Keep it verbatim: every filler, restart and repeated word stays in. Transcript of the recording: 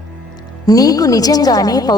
నీకు నిజంగానే.